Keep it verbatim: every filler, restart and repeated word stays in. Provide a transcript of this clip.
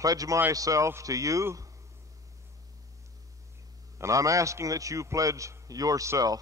Pledge myself to you, and I'm asking that you pledge yourself.